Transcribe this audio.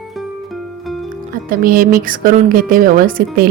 आता मी हे मिक्स करून घेते व्यवस्थित.